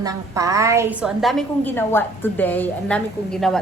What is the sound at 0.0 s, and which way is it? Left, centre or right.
A woman's voice, centre.